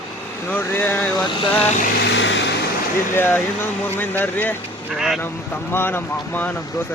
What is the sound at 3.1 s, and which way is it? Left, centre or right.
Speech, left.